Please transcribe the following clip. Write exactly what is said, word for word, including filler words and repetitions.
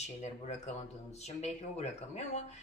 Şeyleri bırakamadığımız için belki o bırakamıyor ama.